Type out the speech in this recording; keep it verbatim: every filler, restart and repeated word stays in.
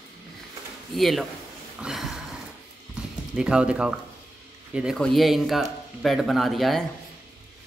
ये लो, दिखाओ दिखाओ, ये देखो, ये इनका बेड बना दिया है।